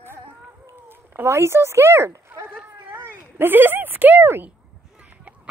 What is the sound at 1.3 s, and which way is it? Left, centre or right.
Speech, right.